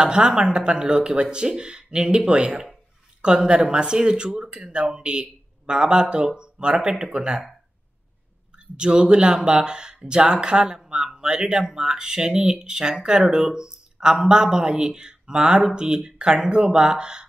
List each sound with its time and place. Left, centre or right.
0.0 s speech: right
8.7 s speech: right